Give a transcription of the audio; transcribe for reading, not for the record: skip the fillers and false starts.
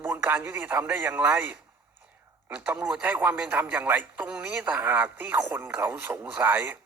บวนการยุติธรรมได้อย่างไร ตำรวจให้ความเป็นธรรมอย่างไร ตรงนี้ต่างหากที่คนเขาสงสัย